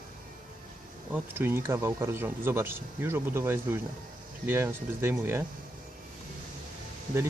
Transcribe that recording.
Od czujnika wałka rozrządu. Zobaczcie, już obudowa jest luźna. Czyli ja ją sobie zdejmuję.